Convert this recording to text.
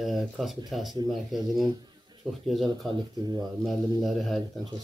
Kaspi Təhsil Mərkəzinin çox gözəl kollektivi var. Müəllimləri həqiqətən çox.